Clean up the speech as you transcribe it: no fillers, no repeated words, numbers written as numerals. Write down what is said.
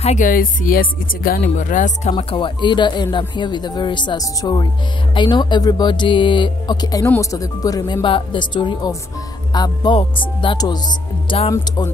Hi guys, yes, it's Gani Moras kama kawaida, and I'm here with a very sad story. I know everybody, okay, I know most of the people remember the story of a box that was dumped on.